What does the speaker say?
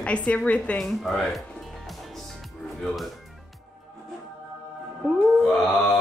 I see everything. All right, let's reveal it. Ooh. Wow.